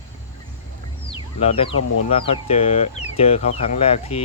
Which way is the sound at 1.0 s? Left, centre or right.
Centre.